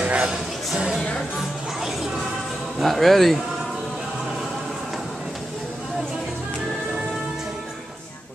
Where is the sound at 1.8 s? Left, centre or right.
Centre.